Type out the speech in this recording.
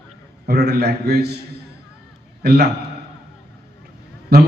അവരുടെ ലാംഗ്വേജ് എല്ലാം.